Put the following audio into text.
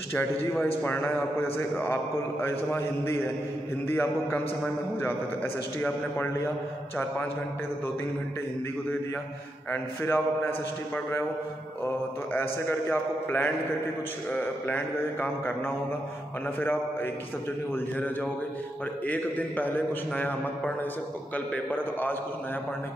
Strategy wise पढ़ना है आपको। जैसे आपको जैसे वहाँ हिंदी है, हिंदी आपको कम समय में हो जाता है, तो SST आपने पढ़ लिया 4-5 घंटे, तो 2-3 घंटे हिंदी को दे दिया, एंड फिर आप अपना SST पढ़ रहे हो। तो ऐसे करके आपको प्लान करके कुछ प्लान करके काम करना होगा, वरना फिर आप एक ही सब्जेक्ट में उलझे रह जाओगे। और एक दिन पहले कुछ नया मत पढ़ना, जैसे कल पेपर है तो आज कुछ नया पढ़ने।